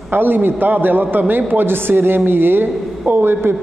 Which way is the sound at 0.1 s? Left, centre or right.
Right.